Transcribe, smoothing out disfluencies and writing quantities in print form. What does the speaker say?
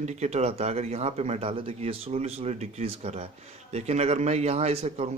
Indicator आता है, अगर यहाँ पे मैं डाले, देखिए ये slowly slowly decrease कर रहा है, लेकिन अगर मैं यहाँ इसे करूँगा।